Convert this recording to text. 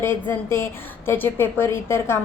बरेच जण ते त्याचे पेपर इतर काम.